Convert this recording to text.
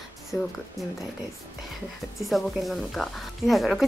すごく眠たいです。時差ボケなのか、時差が6